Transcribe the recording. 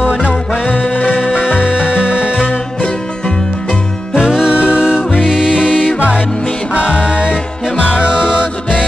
Nowhere. Ooh-wee, riding me high. Tomorrow's the day.